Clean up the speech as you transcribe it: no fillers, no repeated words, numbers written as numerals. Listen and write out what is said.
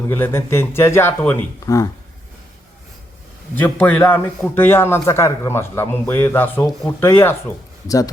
गेले आणि त्यांच्या ज्या आठवणी, जे पहिला आम्ही कुठेही अण्णांचा कार्यक्रम असला, मुंबईत असो कुठेही असो, जात.